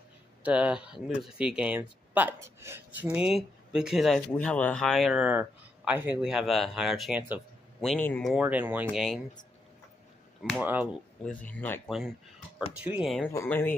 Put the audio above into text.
to lose a few games. But to me, because I think we have a higher chance of winning more than one game, more losing like one or two games, but maybe.